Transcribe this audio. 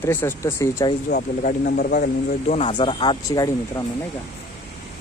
6346 जो आपल्याला गाडी नंबर बघायला म्हणजे 2008ची गाडी मित्रांनो, नाही का.